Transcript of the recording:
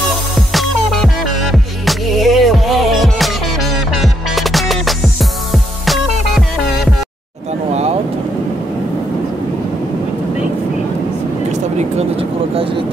Tá no alto. Muito bem, filho. Porque está brincando de colocar de